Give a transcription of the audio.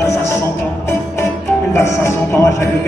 Valse à 100 ans, une valse à 100 ans à chaque.